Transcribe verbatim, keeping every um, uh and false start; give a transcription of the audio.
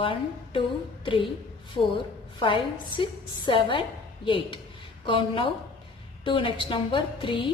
One, two, three, four, five, six, seven, eight. Count now. Two next number three.